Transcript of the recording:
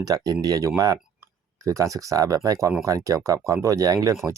จากอินเดียอยู่มาก คือการศึกษาแบบให้ความสำคัญเกี่ยวกับความโต้แย้งเรื่องของ